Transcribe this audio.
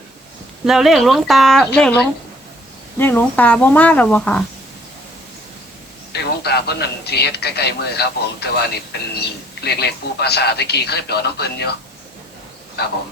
แล้วเลขหลวงตา เลขหลวงตาบ่มาแล้วบ่ค่ะ เลขหลวงตาเพิ่นนั่นสิเฮ็ดใกล้ๆมือครับผม แต่ว่านี่เป็นเลขปู่ปราสาทตะกี้เคยไปออกนำเพิ่นอยู่ครับผม